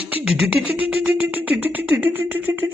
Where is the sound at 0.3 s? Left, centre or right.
Centre.